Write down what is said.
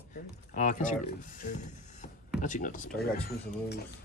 Consider. Actually, no, it doesn't I got choose and lose.